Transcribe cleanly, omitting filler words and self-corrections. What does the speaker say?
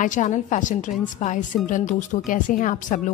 My channel fashion trends by Simran. दोस्तों कैसे हैं आप सब लोग?